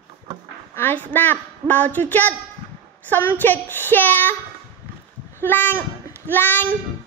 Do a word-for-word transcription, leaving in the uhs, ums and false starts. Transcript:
ឲ្យស្ដាប់បើចូលចិត្តសូមចុច share like like។